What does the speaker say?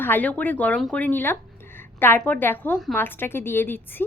ভালো করে গরম করে নিলাম। তারপর দেখো মাছটাকে দিয়ে দিচ্ছি।